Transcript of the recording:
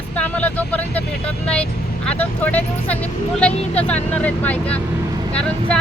आम्हाला जोपर्यंत भेटत नाही, आता थोड्या दिवसांनी फुलंही इथंच आणणार आहेत बायका, कारण.